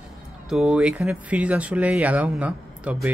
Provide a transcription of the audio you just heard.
তো এখানে ফ্রিজ আসলে অ্যালাউ না, তবে।